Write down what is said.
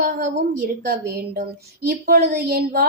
இருக்க வேண்டும். இப்பொழுது என்